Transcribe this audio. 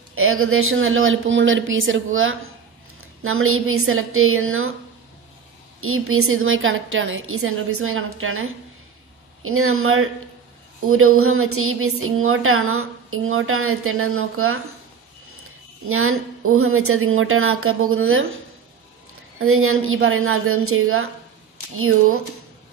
ഏകദേശം നല്ല വലുപ്പമുള്ളൊരു പീസ് എടുക്കുക. നമ്മൾ ഈ പീസ് സെലക്ട് ചെയ്യുന്നു. ഈ പീസ് ഇതുമായി കണക്റ്റാണ്, ഈ സെൻട്രൽ പീസുമായി കണക്റ്റാണ്. ഇനി നമ്മൾ ഒരു ഊഹം വെച്ച് ഈ പീസ് ഇങ്ങോട്ടാണോ ഇങ്ങോട്ടാണോ എത്തേണ്ടതെന്ന് നോക്കുക. ഞാൻ ഊഹം വെച്ചത് ഇങ്ങോട്ടാണ് ആക്കാൻ പോകുന്നത്. അത് ഞാൻ ഈ പറയുന്ന ആൽഗരിതം ചെയ്യുക. യു.